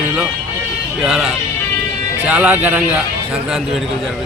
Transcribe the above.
ఇవాళ చాలా ఘనంగా సంక్రాంతి వేడుకలు జరగడం.